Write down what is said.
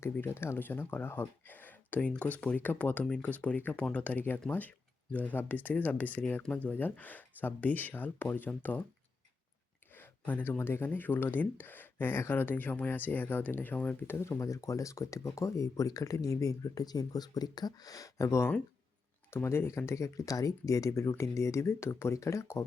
ভিডিওতে আলোচনা করা হবে। তো ইনকোর্স পরীক্ষা, প্রথম ইনকোর্স পরীক্ষা 15 তারিখ 1 মাস 2026 থেকে 26 তারিখ 1 মাস 2026 সাল পর্যন্ত, মানে তোমাদের এখানে 16 দিন 11 দিন সময় আছে। 11 দিনের সময়ের ভিতরে তোমাদের কলেজ কর্তৃপক্ষ এই পরীক্ষাটি নিবে। এটা হচ্ছে ইনকোর্স পরীক্ষা এবং তোমাদের এখান থেকে একটি তারিখ দিয়ে দিবে, রুটিন দিয়ে দিবে। তো পরীক্ষাটা কবে।